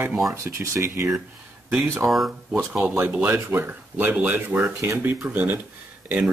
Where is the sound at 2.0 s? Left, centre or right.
Centre.